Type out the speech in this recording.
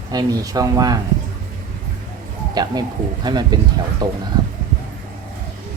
ให้มีช่องว่าง จะไม่ผูกให้มันเป็นแถวตรงนะครับ